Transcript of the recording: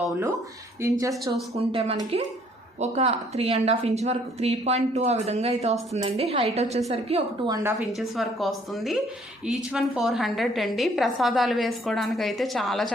Bowl inches చూసుకుంటే మనకి ఒక 3.5 ఇంచ్ వరకు, 3.2 ఆ విధంగా అయితే వస్తుందండి. హైట్ వచ్చేసరికి ఒక 2.5 ఇంచెస్ వరకు వస్తుంది. ఈచ్ వన్ 400 అండి. ప్రసాదాలు వేసుకోవడానికి అయితే చాలా.